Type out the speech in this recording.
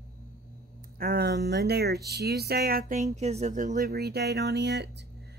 Monday or Tuesday, I think, is the delivery date on it.